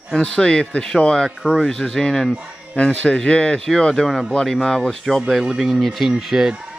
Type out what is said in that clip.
And see if the Shire cruises in and says, yes, you're doing a bloody marvellous job there living in your tin shed.